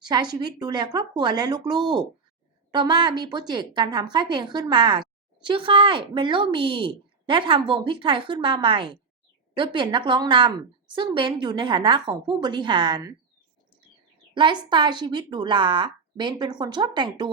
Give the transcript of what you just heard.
ใช้ชีวิตดูแลครอบครัวและลูกๆ ต่อมามีโปรเจกต์การทำค่ายเพลงขึ้นมา ชื่อค่ายเมลโลมีและทำวงพริกไทยขึ้นมาใหม่ โดยเปลี่ยนนักร้องนำ ซึ่งเบนซ์อยู่ในฐานะของผู้บริหาร ไลฟ์สไตล์ชีวิตหรูหรา เบนซ์เป็นคนชอบแต่งตัว